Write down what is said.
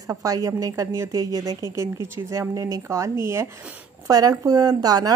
सफाई हमने करनी होती है। ये देखें कि इनकी चीज़ें हमने निकाल ली है। फ़र्क दाना।